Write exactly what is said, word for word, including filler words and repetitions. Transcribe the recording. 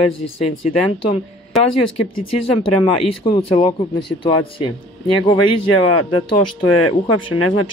Vezi sa incidentom, izrazio skepticizam prema ishodu celokupne situacije. Njegova izjava da to što je uhapšen ne znači